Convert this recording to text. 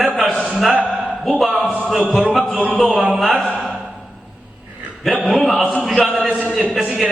Karşısında bu bağımsızlığı korumak zorunda olanlar ve bunun asıl mücadelesi etmesi gereken.